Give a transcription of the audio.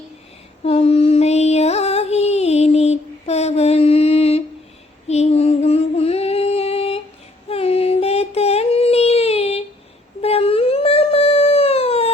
அம்மையாகி நிற்பவன். எங்கும் அன்பு தன்னில் பிரம்மமா.